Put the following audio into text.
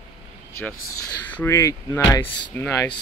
Just straight, nice, nice.